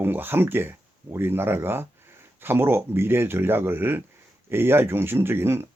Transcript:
함께 우리나라가 참으로 미래 전략을 AI 중심적인